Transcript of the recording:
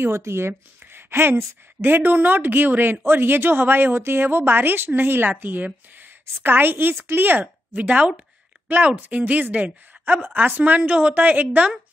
होती है। Hence they do not give rain, और ये जो हवाएं होती है वो बारिश नहीं लाती है। Sky is clear without clouds in this day. अब आसमान जो होता है एकदम